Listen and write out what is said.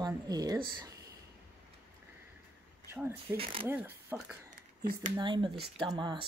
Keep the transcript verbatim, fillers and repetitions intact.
One is, I'm trying to think, where the fuck is the name of this dumbass?